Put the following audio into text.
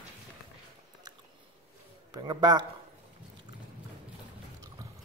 Bring it back.